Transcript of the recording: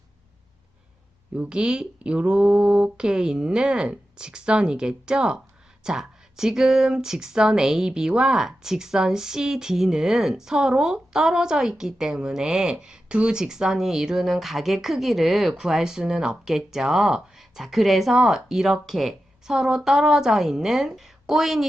여기 요렇게 있는 직선이겠죠? 자, 지금 직선 AB와 직선 CD는 서로 떨어져 있기 때문에 두 직선이 이루는 각의 크기를 구할 수는 없겠죠. 자, 그래서 이렇게 서로 떨어져 있는 꼬인